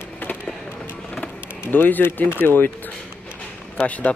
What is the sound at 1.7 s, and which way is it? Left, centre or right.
Speech, left.